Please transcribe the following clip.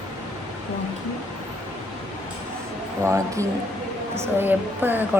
Walking. So எப்போ?